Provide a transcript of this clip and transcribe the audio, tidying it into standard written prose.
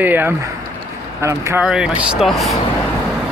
a.m. and I'm carrying my stuff.